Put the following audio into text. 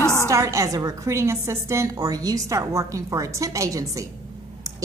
You start as a recruiting assistant or you start working for a temp agency.